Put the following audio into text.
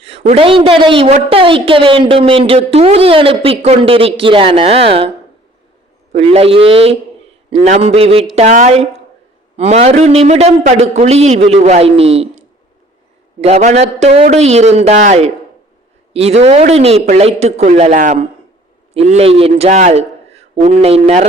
உடைந்ததை ஒட்ட வைக்க வேண்டும் என்று தூது அனுப்பி கொண்டிருக்கிறானா? பிள்ளையே, நம்பிவிட்டால் மறு நிமிடம் படுகுழியில் விழுவாய் நீ. கவனத்தோடு இருந்தால் இதோடு நீ பிழைத்துக் கொள்ளலாம். இல்லை என்றால் உன்னை.